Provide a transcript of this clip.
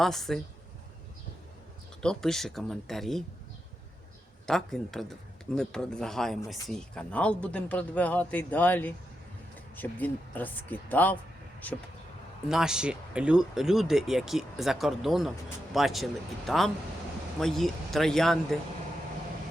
Хто пише коментарі. Так ми продвигаємо свій канал, будемо продвигати й далі, щоб він розквітав, щоб наші люди, які за кордоном, бачили і там мої троянди.